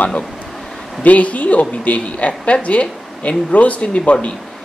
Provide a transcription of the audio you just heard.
মানব। দেহি ও বিদেহী, একটা যে এনগ্রোসড in the body.